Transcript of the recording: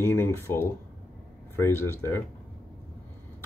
Meaningful phrases there.